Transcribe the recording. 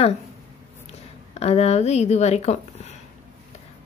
அதாவது இது வரைக்கும்.